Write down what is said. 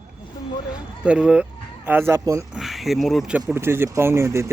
तर आज आपण हे मुरुडच्या पुढचे जे पाहुणे होते.